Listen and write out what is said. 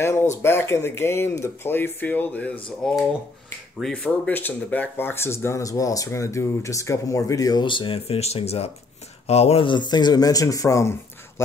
Panels back in the game. The playfield is all refurbished and the back box is done as well. So we're going to do just a couple more videos and finish things up. One of the things that we mentioned from